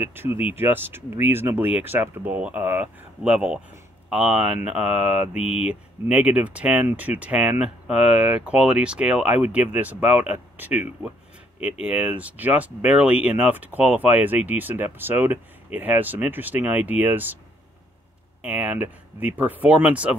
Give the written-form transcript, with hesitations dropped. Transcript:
To the just reasonably acceptable level. On the negative 10 to 10 quality scale, I would give this about a 2. It is just barely enough to qualify as a decent episode. It has some interesting ideas, and the performance of